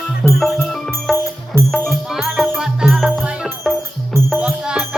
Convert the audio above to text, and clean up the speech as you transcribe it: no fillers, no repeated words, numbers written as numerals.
மாலை பார்த்தால பயம். உக்காந்த.